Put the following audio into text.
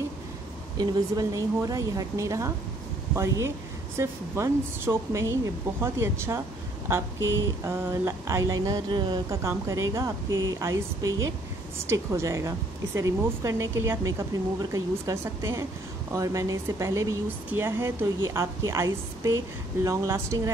Invisible नहीं हो रहा, ये हट नहीं रहा और ये सिर्फ वन स्ट्रोक में ही ये बहुत ही अच्छा आपके आईलाइनर का काम करेगा, आपके आईज़ पे ये स्टिक हो जाएगा। इसे रिमूव करने के लिए आप मेकअप रिमूवर का यूज़ कर सकते हैं और मैंने इसे पहले भी यूज़ किया है, तो ये आपके आईज़ पे लॉन्ग लास्टिंग।